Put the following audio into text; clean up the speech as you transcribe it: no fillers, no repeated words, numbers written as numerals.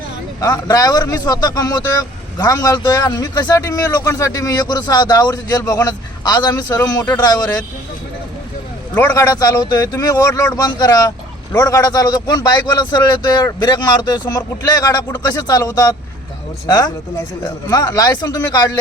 हा ड्रायव्हर मी स्वतः कमवतोय, घाम घालतोय आणि मी कशासाठी, मी लोकांसाठी मी हे करू? 6-10 वर्ष जेल भोगण्यात. आज आम्ही सर्व मोठे ड्रायव्हर आहेत, लोड गाड्या चालवतोय. तुम्ही ओव्हरलोड बंद करा. लोड गाड्या चालवतो कोण? बाईकवाला सरळ येतोय, ब्रेक मारतोय समोर. कुठल्याही गाड्या कुठं कसे चालवतात? हा? मग लायसन तुम्ही काढले.